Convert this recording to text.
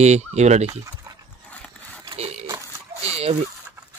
ये वाला देखिए, ये अभी।